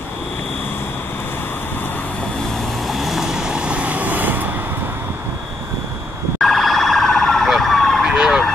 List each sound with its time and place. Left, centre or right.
2.9 s vehicle: centre; by 4.5 s right
6.4 s emergency vehicle: centre
8.1 s emergency vehicle: centre